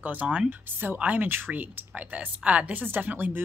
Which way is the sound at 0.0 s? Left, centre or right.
Right.